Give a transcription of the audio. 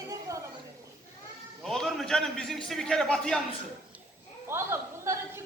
Ne olur mu canım, bizimkisi bir kere batı yanlısı. Oğlum bunların